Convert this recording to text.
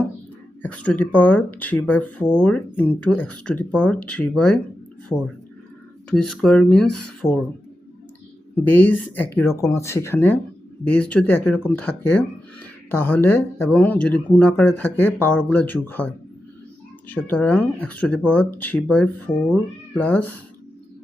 X to the power 3 by 4 into x to the power 3 by 4. Two square means four. Base একই রকম আছে এখানে। Base যদি একই রকম থাকে তাহলে এবং যদি গুণ আকারে থাকে, পাওয়ারগুলো যোগ হয়। সুতরাং x to the power 3 by 4 plus.